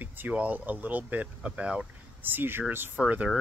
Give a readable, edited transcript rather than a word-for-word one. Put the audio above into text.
Speak to you all a little bit about seizures further.